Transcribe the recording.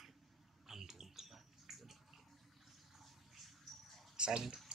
Silent.